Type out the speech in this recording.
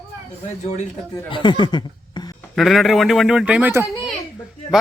ಜೋಡಿಲಿ ತರ್ತಿದ್ರಲ್ಲ. ನೋಡ್ರಿ ನೋಡ್ರಿ, ಒಂಡಿ ಒಂಡಿ ಒಂಡಿ, ಟೈಮ್ ಆಯ್ತು.